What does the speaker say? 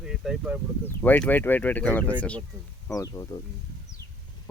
ಈ ಟೈಪ್ ಆಗ್ಬಿಡ್ತದೆ. White white white white ಕಾಣುತ್ತೆ ಸರ್. ಬರ್ತದೆ. ಹೌದು ಹೌದು ಹೌದು.